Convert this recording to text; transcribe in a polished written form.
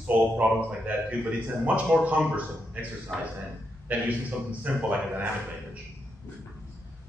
Solve problems like that too, but it's a much more cumbersome exercise than using something simple like a dynamic language.